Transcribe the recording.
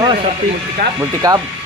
Multicab. Multicab.